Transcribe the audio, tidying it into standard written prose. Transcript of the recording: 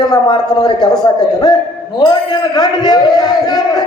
ಮಾಡ್ತಾನಂದ್ರೆ ಕೆಲಸ ಆಕೈತನ? ನೋಡಿ, ನಿನ್ನ ಗಂಡ ದೇವ್ರು.